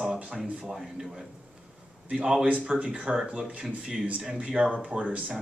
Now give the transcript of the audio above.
Saw a plane fly into it. The always perky Couric looked confused. NPR reporter Sam